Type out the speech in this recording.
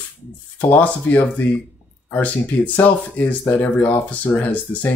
Philosophy of the RCMP itself is that every officer has the same